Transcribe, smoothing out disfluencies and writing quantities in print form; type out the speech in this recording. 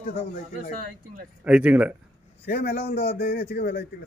5 ತಿಂಗಳೇ. Same ಎಲ್ಲ ಒಂದು 15 ಹೆಚ್ಚಿಗೆ ಮೇಲೆ 5 ತಿಂಗಳು.